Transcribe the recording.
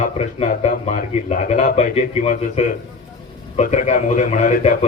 हा प्रश्न आता मार्गी लागला पाहिजे किंवा जसं पत्रकार महोदय म्हणाले त्या.